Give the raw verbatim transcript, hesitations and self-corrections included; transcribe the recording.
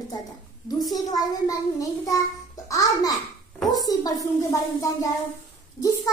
बताया था, दूसरे के बारे में मैंने नहीं बताया। तो आज मैं उसी परफ्यूम के बारे में बताने जा रहा हूँ जिसका।